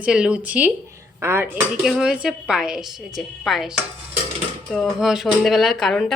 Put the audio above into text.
লুচি, আর এদিকে হয়েছে পায়েস, এই যে পায়েস। তো সন্ধেবেলার কারণটা।